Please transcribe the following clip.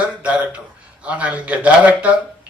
Director. ஆனால் இங்கே director.